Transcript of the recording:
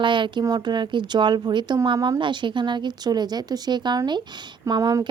আর কি মোটর আর কি জল ভরি, তো মামাম না সেখানে আর কি চলে যায়। তো সেই কারণেই মামামকে।